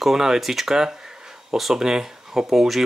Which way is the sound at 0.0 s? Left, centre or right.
Centre.